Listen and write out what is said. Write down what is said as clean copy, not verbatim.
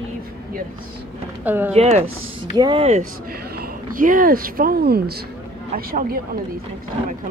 Yes. Yes, yes, yes, phones. I shall get one of these next time I come.